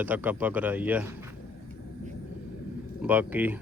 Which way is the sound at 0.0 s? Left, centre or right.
Centre.